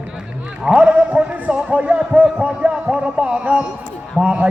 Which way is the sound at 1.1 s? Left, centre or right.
Right.